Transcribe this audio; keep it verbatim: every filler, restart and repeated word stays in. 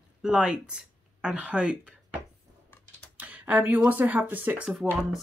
Light and hope. Um, you also have the Six of Wands.